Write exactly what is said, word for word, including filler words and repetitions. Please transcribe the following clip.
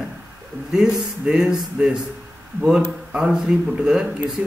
This, this, this, both all three put together gives you.